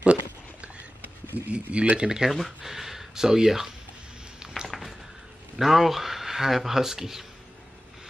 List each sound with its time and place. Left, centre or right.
0.0 s a sound: right
1.5 s speech: right
2.2 s speech: centre
2.6 s speech: centre
4.7 s a sound: centre
5.6 s speech: centre